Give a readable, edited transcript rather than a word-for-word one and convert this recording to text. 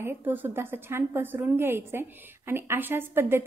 आहे तो सुद्धा असं छान पसरून घ्यायचा आहे आणि अशाच पद्धतीने.